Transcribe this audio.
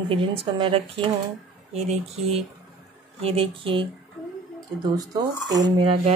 Ingredients को मैं रखी हूँ। ये देखिए, ये देखिए। तो दोस्तों तेल मेरा।